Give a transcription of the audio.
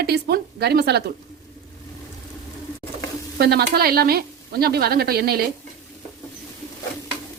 Teaspoon கறி மசாலா தூள். இப்போ இந்த மசாலா எல்லாமே கொஞ்சம் அப்படியே வதங்கட்டும் எண்ணெயிலே.